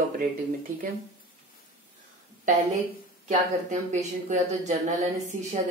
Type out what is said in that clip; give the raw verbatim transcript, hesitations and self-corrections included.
Operative में, ठीक है। पहले क्या करते हैं हम पेशेंट को या तो जनरल एनेस्थीसिया।